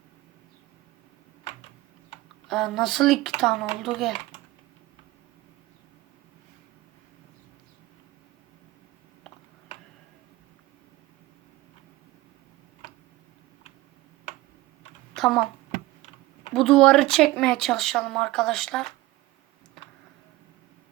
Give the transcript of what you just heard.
Nasıl iki tane oldu ki? Tamam. Bu duvarı çekmeye çalışalım arkadaşlar.